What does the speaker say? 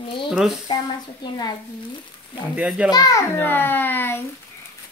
Terus kita masukin lagi. Nanti aja lah masukinnya.